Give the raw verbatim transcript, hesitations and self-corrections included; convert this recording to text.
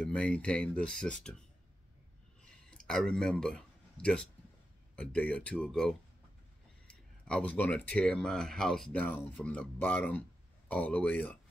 To maintain the system. I remember just a day or two ago, I was gonna tear my house down from the bottom all the way up.